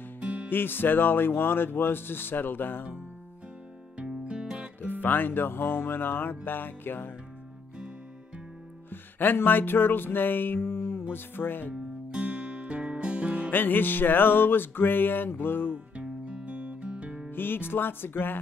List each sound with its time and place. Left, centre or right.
0.2 s music: right
0.5 s speech: left
4.0 s music: right
5.0 s speech: left
8.9 s music: left
12.1 s music: right
13.5 s speech: left
15.7 s music: centre
17.3 s speech: left